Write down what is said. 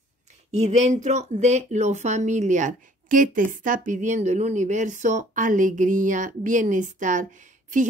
Y dentro de lo familiar, ¿qué te está pidiendo el universo? Alegría, bienestar. Fíjate.